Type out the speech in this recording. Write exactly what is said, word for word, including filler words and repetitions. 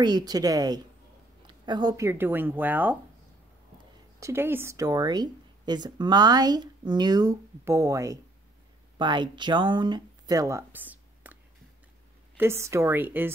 Are you today? I hope you're doing well. Today's story is My New Boy by Joan Phillips. This story is